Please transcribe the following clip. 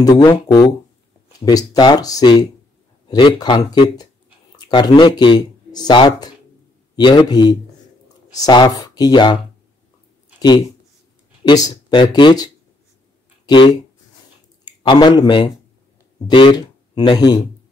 बिंदुओं को विस्तार से रेखांकित करने के साथ यह भी साफ किया कि इस पैकेज के अमल में देर नहीं।